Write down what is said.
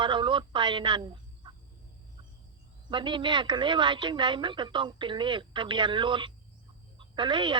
ดเอารถไปนั่น บัดนี้แม่ก็เลยว่าจังใดมันก็ต้องเป็นเลขทะเบียนรถ ก็เลย